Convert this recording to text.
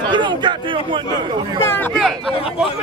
You don't goddamn want nothing.